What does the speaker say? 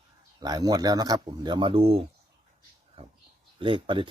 หลายงวดแล้วนะครับ ผมเดี๋ยวมาดู ครับ เลขปฏิ